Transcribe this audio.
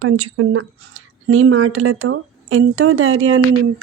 పంచుకున్నా. నీ మాటలతో ఎంతో ధైర్యాన్ని నింపి.